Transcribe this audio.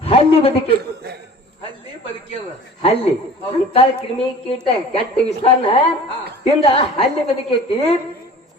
ಹಲ್ಲಿ ಬದುಕೈತಿ. ಹಲ್ಲಿ ಬದುಕ್ಯದ. ಹಲ್ಲಿ ಅಂತ ಕ್ರಿಮಿ ಕೀಟ ಕೆಟ್ಟ ವಿಷಾನ ತಿಂದ ಹಲ್ಲಿ ಬದುಕೈತಿ.